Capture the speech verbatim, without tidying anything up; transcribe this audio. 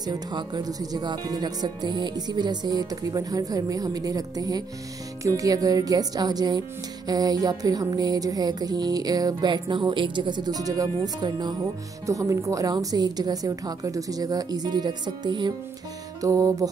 से उठाकर दूसरी जगह आप इन्हें रख सकते हैं। इसी वजह से तकरीबन हर घर में हम इन्हें रखते हैं, क्योंकि अगर गेस्ट आ जाएं या फिर हमने जो है कहीं बैठना हो, एक जगह से दूसरी जगह मूव करना हो, तो हम इनको आराम से एक जगह से उठाकर दूसरी जगह इजीली रख सकते हैं। तो बहुत।